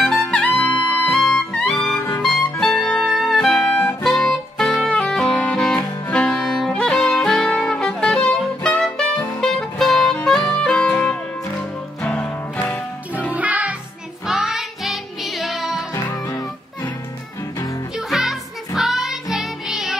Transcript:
Du hast nen Freund in mir. Du hast nen Freund in mir.